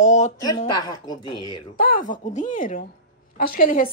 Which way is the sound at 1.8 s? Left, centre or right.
Left.